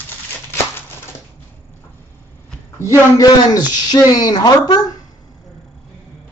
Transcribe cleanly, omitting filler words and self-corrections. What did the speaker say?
Young Guns, Shane Harper.